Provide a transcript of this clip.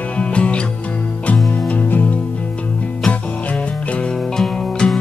(no speech)